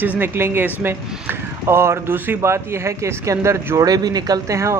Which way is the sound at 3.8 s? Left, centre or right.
Right.